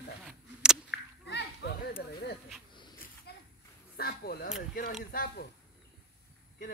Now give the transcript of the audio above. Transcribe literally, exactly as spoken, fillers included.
Corre de regreso. Sapo, le vas a decir, ¿qué le va a decir sapo?